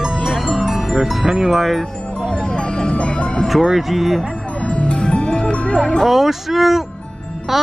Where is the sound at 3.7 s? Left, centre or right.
Centre.